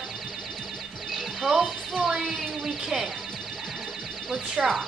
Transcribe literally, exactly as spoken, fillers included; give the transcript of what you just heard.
Hopefully we can. Let's try.